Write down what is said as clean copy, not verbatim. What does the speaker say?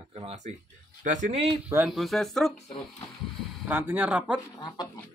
Terima kasih. Sebelah sini bahan bonsai serut. Serut. Rantingnya rapat. Rapat, Mas.